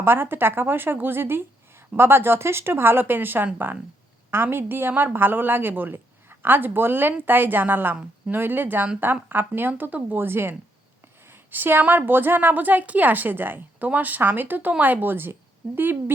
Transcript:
বাবার হাতে টাকা পয়সা গুঁজে দিই? বাবা যথেষ্ট ভালো পেনশন পান। আমি দিই আমার ভালো লাগে বলে। আজ বললেন তাই জানালাম, নইলে জানতাম আপনি অন্তত বোঝেন। সে আমার বোঝা না বোঝায় কি আসে যায়, তোমার স্বামী তো তোমায় বোঝে দিব্যি।